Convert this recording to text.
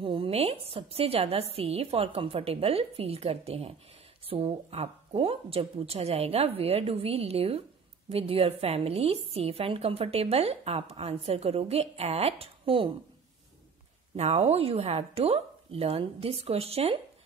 Home में सबसे ज्यादा सेफ और कंफर्टेबल फील करते हैं। सो आपको जब पूछा जाएगा where do we live with your family safe and comfortable, आप आंसर करोगे at home. Now you have to learn this question.